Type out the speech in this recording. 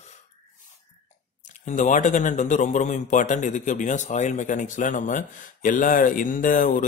இந்த water content வந்து ரொம்ப ரொம்ப இம்பார்ட்டன்ட். எதுக்கு அப்படின்னா சாயில் மெக்கானிக்ஸில் நம்ம எந்த ஒரு